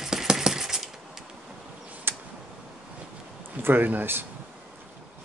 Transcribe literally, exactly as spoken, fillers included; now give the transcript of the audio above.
Very nice.